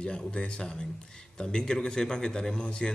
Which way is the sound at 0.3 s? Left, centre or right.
Centre.